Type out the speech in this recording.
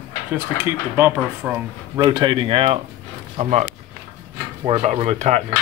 Just to keep the bumper from rotating out. I'm not worried about really tightening.